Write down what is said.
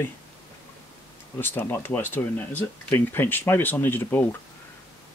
I just don't like the way it's doing that. Is it being pinched? Maybe it's on the edge of the board.